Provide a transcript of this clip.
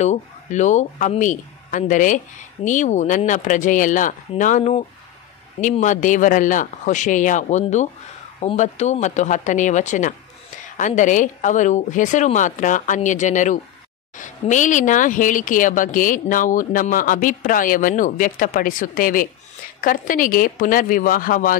Low ಅಮ್ಮಿ ಅಂದರೆ ನೀವು ನನ್ನ ಪ್ರಜೆಯಲ್ಲ, ನಾನು ನಿಮ್ಮ ದೇವರಲ್ಲ. ಹೋಶೇಯ 1:9 ಮತ್ತು 10ನೇ ವಚನ. ಅಂದರೆ ಅವರು ಹೆಸರು ಮಾತ್ರ ಅನ್ಯಜನರು. ಮೇಲಿನ ಹೇಳಿಕೆಯ ಬಗ್ಗೆ ನಾವು ನಮ್ಮ ಅಭಿಪ್ರಾಯವನ್ನು ವ್ಯಕ್ತಪಡಿಸುತ್ತೇವೆ. ಕರ್ತನಿಗೆ ಪುನರ್ವಿವಾಹವಾಗಿ.